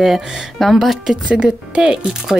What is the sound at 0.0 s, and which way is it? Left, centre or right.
Speech, centre.